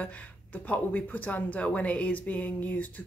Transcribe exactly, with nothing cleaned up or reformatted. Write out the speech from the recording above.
The pot will be put under when it is being used to